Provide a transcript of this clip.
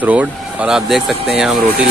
Road, और आप देख सकते हैं यहाँ हम रोटी।